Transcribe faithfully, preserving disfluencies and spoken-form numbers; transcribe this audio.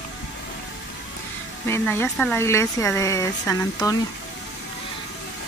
Ven, allá está la iglesia de San Antonio.